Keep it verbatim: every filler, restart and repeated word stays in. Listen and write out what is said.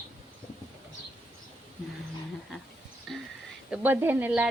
તો બધાને લાડ.